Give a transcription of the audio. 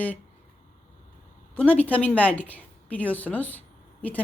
Buna vitamin verdik biliyorsunuz.